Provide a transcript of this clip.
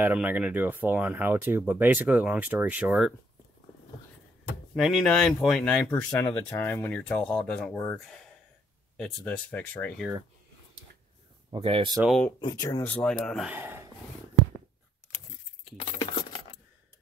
I'm not going to do a full-on how-to, but basically, long story short, 99.9% of the time when your TowHaul doesn't work, it's this fix right here. Okay, so let me turn this light on.